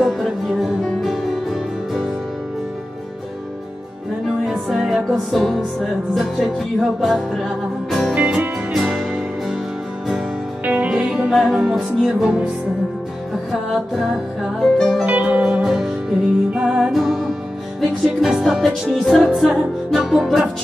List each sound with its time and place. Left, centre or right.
0.5 s music: centre
4.3 s music: centre
8.1 s music: centre
8.7 s music: centre
10.6 s music: centre
13.5 s music: centre
15.0 s music: centre